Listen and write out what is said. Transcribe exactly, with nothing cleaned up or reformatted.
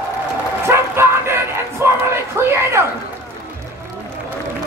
From Bonded and formerly Creator.